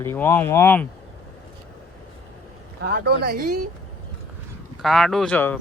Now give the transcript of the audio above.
ઓમ ઓમ. ખાડો નહીં. ખાડું છે.